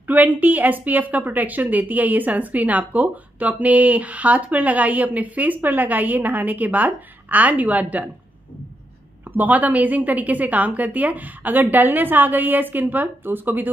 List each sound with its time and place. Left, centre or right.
0.0 s a woman's voice: right
9.4 s a woman's voice: right